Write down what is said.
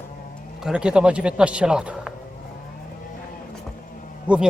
Ta rakieta ma 19 lat. Głównie.